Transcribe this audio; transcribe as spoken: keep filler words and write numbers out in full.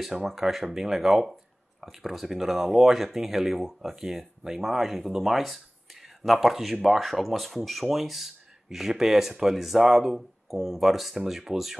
Essa é uma caixa bem legal aqui para você pendurar na loja, tem relevo aqui na imagem e tudo mais. Na parte de baixo, algumas funções, G P S atualizado, com vários sistemas de posicionamento.